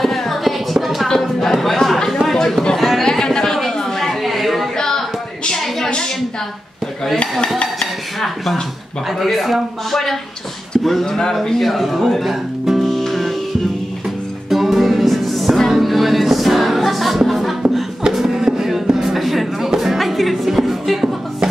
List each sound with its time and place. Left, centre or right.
0.0 s music: centre
1.0 s chatter: centre
2.3 s a sound: centre
3.1 s chatter: centre
4.7 s a sound: centre
9.2 s a man's voice: centre
11.1 s a man's voice: centre
11.3 s speech: centre
12.9 s music: centre
14.5 s music: centre
18.1 s a sound: centre
19.7 s music: centre